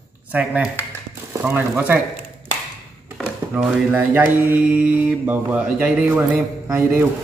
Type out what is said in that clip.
Sạc nè, con này cũng có sạc. Rồi là dây bảo vệ, dây đeo này anh em, hai dây đeo.